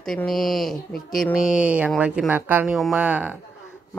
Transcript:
Ini Miki nih yang lagi nakal nih Oma.